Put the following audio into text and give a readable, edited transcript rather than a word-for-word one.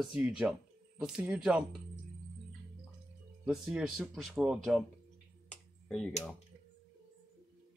Let's see you jump. Let's see your jump. Let's see your super squirrel jump. There you go.